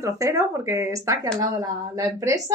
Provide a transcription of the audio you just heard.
Cero, porque está aquí al lado la empresa.